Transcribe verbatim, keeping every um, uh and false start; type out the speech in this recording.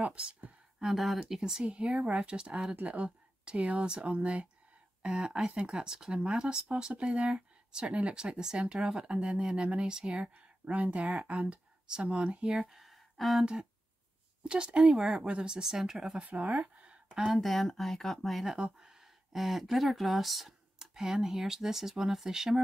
Drops and added, you can see here where I've just added little tails on the, uh, I think that's clematis possibly there. Certainly looks like the centre of it, and then the anemones here round there and some on here, and just anywhere where there was the centre of a flower. And then I got my little uh, glitter gloss pen here. So this is one of the shimmer